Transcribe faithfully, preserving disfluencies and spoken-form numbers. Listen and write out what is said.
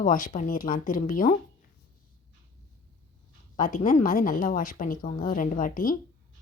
Wash பண்ணிடலாம் திரும்பியும். பார்த்திங்கன்னா இந்த மாதிரி நல்லா வாஷ் பண்ணிக்கோங்க ஒரு ரெண்டு வாட்டி.